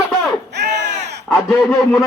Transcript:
আর যে যে।